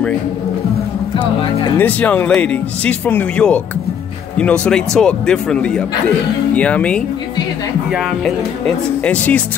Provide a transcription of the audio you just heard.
Oh my God. And this young lady, she's from New York. You know, so they talk differently up there. You know what I mean? You see his Yeah, I mean. And she's